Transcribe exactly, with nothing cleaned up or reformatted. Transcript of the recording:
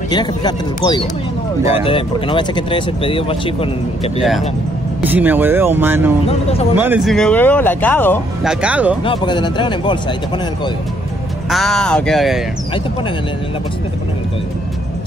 Tienes que fijarte en el código cuando te den, porque no ves que traes el pedido más chico en que pide Ya. más grande. Y si me hueveo, mano. No, no te vas a huevear. Mano, y si me hueveo, la cago. La cago. No, porque te la entregan en bolsa y te ponen el código. Ah, ok, ok. Ahí te ponen, en, en la bolsita te ponen el código.